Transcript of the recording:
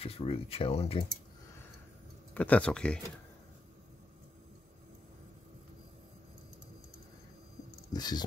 Just really challenging. But that's okay. This isn't